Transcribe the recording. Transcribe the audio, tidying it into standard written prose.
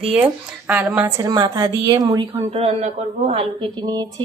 দিয়ে আর মাছের মাথা দিয়ে মুড়িঘণ্ট রান্না করব। আলু কেটে নিয়েছি।